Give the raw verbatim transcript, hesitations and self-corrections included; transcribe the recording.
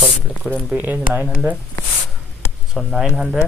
For liquidant B is nine hundred. So nine hundred.